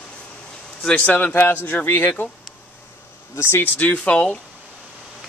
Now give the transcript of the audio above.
This is a 7-passenger vehicle. The seats do fold.